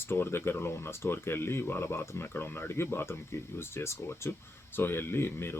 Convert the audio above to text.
Store దగ్గరలో ఉన్న స్టోర్కి వెళ్ళి వాళ్ళ బాత్రూమ్ ఎక్కడ ఉందో అడిగి బాత్రూమ్కి యూజ్ చేసుకోవచ్చు. సో వెళ్ళి మీరు.